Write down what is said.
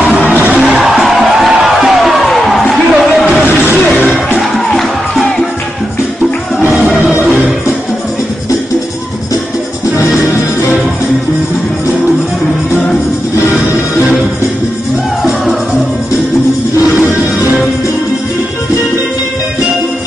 We gonna get this shit.